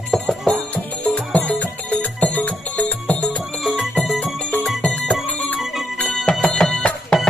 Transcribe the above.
(no speech)